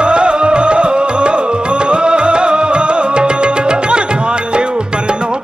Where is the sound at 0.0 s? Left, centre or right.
Right.